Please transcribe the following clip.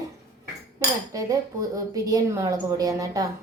മറ്റേത് പിരിയൻ മുളക് പൊടിയാണ് കേട്ടോ.